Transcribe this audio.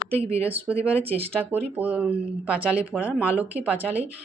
প্রত্যেক বৃহস্পতিবারে চেষ্টা করি পাঁচালি পড়ার, মা লক্ষ্মী পাঁচালি।